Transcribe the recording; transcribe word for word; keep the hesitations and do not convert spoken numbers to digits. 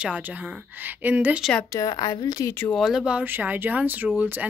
Shah Jahan. In this chapter, I will teach you all about Shah Jahan's rules and